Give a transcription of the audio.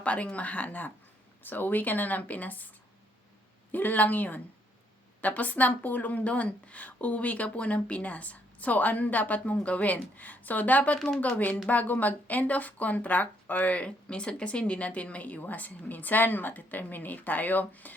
Pa ring mahanap. So, uwi ka na ng Pinas. Yun lang yun. Tapos na ang pulong doon. Uwi ka po ng Pinas. So, anong dapat mong gawin? So, dapat mong gawin bago mag-end of contract or minsan kasi hindi natin maiiwasan. Minsan, matiterminate tayo.